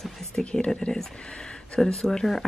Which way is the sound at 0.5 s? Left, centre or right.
Centre.